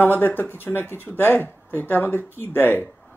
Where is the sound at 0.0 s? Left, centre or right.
Left.